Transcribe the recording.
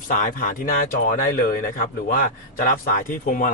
สายผ่านที่หน้าจอได้เลยนะครับ หรือว่าจะรับสายที่พวงมา